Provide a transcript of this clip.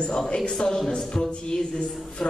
Of exogenous proteases.